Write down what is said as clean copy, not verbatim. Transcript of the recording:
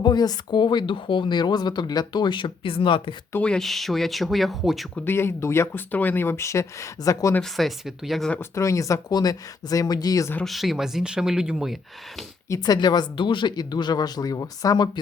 Обов'язковий духовний розвиток для того, щоб пізнати, хто я, що я, чого я хочу, куди я йду, як устроєні вообще закони Всесвіту, як устроєні закони взаємодії з грошима, з іншими людьми. І це для вас дуже і дуже важливо.